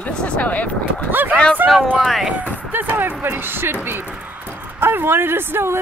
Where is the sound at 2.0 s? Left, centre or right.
Centre.